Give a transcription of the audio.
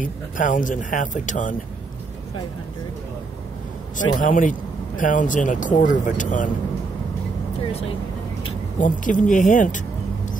Pounds in half a ton? 500. So how many pounds in a quarter of a ton? Seriously. Well, I'm giving you a hint.